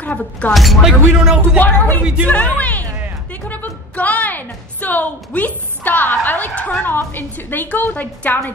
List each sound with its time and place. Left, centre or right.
0.5 s speech: centre
0.8 s speech: centre
1.6 s a woman's voice: left